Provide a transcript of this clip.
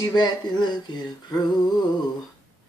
She back to look at the crew.